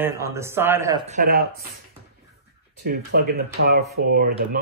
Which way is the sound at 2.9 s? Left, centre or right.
Right.